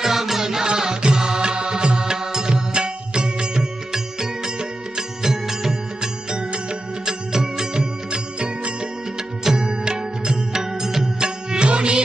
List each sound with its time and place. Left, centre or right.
0.0 s music: centre
0.4 s music: right
2.1 s music: centre
6.3 s music: right
7.0 s music: centre
8.1 s music: right; by 11.3 s centre
11.5 s music: right